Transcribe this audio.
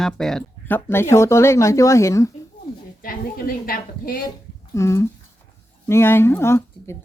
58ครับในโชว์ตัวเลขหน่อยที่ว่าเห็น จานนี้ก็เล่นต่างประเทศ อืม นี่ไงอ๋อ ที่เป็น